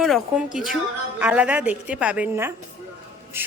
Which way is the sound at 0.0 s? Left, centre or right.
Centre.